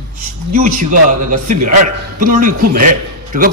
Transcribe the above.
六七个那个死面的，不能留空门。这个。